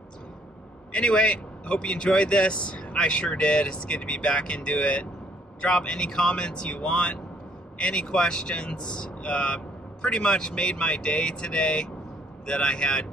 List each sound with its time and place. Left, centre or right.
0.9 s speech: left